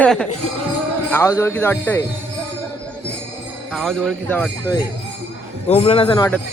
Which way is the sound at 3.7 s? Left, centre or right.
Centre.